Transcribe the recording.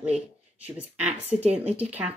She was accidentally decapitated.